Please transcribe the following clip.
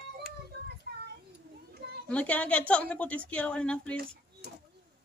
You can get something to put the scale one in, please.